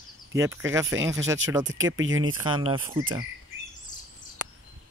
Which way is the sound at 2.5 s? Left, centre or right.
Centre.